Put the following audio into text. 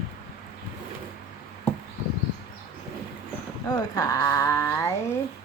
เออขาย